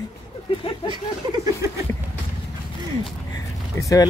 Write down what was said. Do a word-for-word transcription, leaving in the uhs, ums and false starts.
Ese ve.